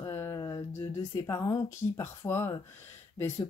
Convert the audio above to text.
de ses parents qui parfois se